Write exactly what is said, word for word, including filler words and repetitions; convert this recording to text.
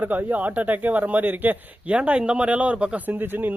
இருக்கும். ஐயோ, ஹார்ட் அட்டாக்கே வர மாதிரி இருக்கே, ஏன்டா இந்த மாதிரியெல்லாம் ஒரு பக்கம் சிந்திச்சுன்னு.